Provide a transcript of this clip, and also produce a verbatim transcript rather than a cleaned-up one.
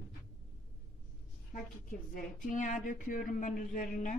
Hakiki zeytinyağı döküyorum ben üzerine.